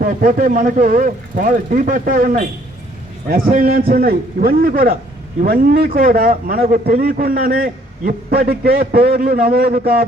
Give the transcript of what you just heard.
పోతే మనకు డీ పట్టా ఉన్నాయి, ఎస్ఐ ల్యాండ్స్ ఉన్నాయి. ఇవన్నీ కూడా మనకు తెలియకుండానే ఇప్పటికే పేర్లు నమోదు.